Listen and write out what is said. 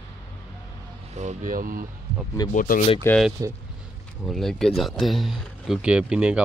तो अभी हम अपनी बोतल लेके आए थे, वो लेके जाते हैं क्योंकि पीने का।